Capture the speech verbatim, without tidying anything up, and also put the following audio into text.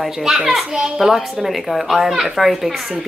Idea of this. But like I said a minute ago, I am a very big C B.